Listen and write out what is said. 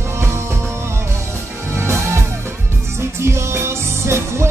Si Dios se fue.